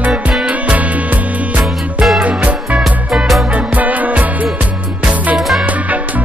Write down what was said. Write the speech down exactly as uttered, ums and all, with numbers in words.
Be up on the mountain, yeah.